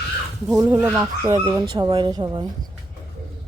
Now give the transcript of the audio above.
ভুল হলে মাফ করে দেবেন সবাই সবাই।